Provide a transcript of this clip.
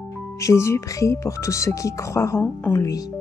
Jésus prie pour tous ceux qui croiront en lui.